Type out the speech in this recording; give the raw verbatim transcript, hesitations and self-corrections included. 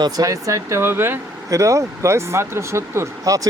আচ্ছা। সাইজ চারটে হবে। এটা প্রাইস? মাত্র সত্তর। আচ্ছা।